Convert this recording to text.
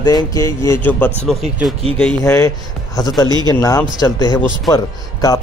दें कि ये जो बदसलूकी जो की गई है हज़रत अली के नाम से चलते हैं, उस पर।